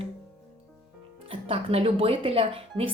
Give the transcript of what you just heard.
Так, на любителя, не.